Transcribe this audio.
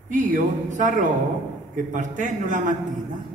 Io sarò che partenno la mattina.